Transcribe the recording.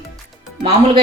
మామూలుగా.